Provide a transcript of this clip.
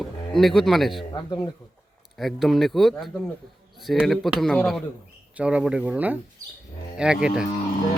নিখুঁত মানের? একদম নিখুঁত। একদম নিখুঁত। একদম নিখুঁত। সিরিয়ালের প্রথম নাম্বার। চওড়া বটে গরু না? এক এটা।